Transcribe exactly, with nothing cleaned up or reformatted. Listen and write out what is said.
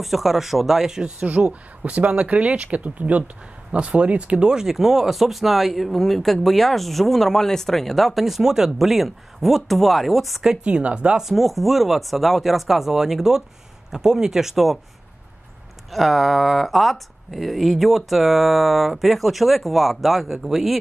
Все хорошо, да, я сейчас сижу у себя на крылечке, тут идет у нас флоридский дождик, но, собственно, как бы я живу в нормальной стране, да, вот они смотрят, блин, вот тварь, вот скотина, да, смог вырваться, да, вот я рассказывал анекдот, помните, что э, ад идет, э, переехал человек в ад, да, как бы, и